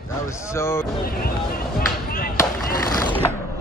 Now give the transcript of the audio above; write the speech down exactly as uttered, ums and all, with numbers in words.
That was so.